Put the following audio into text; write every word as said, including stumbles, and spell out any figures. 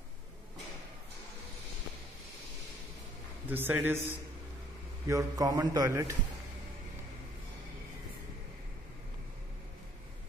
This side is your common toilet.